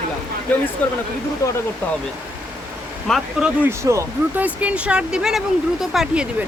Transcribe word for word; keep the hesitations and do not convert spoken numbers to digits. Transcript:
দিলাম, কেউ মিস করবে না, খুবই দ্রুত অর্ডার করতে হবে। মাত্র দুইশো। দ্রুত স্ক্রিনশট দিবেন এবং দ্রুত পাঠিয়ে দিবেন।